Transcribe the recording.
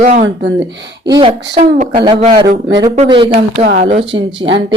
ఉంటుంది. ఈ అక్షరం కలవారు మెరుపు వేగంతో ఆలోచించి అంటే